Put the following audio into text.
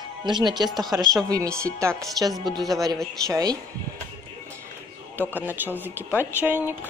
Нужно тесто хорошо вымесить. Так, сейчас буду заваривать чай. Только начал закипать чайник.